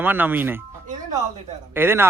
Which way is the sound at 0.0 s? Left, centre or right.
Centre.